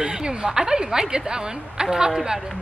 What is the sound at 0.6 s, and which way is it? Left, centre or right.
A woman's voice, centre.